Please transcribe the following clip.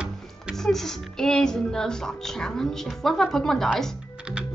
Since this is a Nuzlocke challenge, if one of my Pokemon dies,